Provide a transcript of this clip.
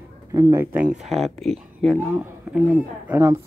And make things happy, you know. And I'm